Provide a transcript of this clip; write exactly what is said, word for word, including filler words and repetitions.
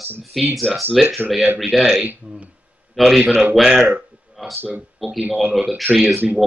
and feeds us literally every day, Mm. not even aware of the grass we're walking on or the tree as we walk.